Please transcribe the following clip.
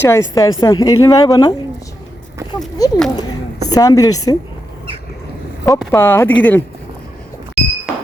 Aşağı istersen. Elini ver bana. Değil mi? Sen bilirsin. Hoppa, hadi gidelim.